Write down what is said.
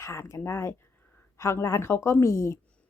ทานกันได้ ทางร้านเขาก็มี